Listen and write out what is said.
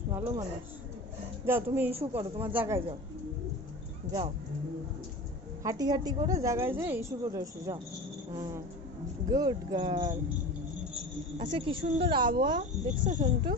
ভালো মানুষ। যাও তুমি ইস্যু করো, তোমার জায়গায় যাও, যাও হাঁটি হাঁটি করে জায়গায় যেয়ে ইস্যু করে এসো, যাও। হ্যাঁ, গুড গার্ল। আচ্ছা কি সুন্দর আবহাওয়া দেখছো সন্টু?